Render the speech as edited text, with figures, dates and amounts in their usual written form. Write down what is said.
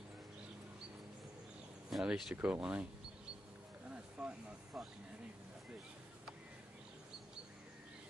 Yeah, at least you caught one, eh? I know it's fighting like fuck and it ain't even that big.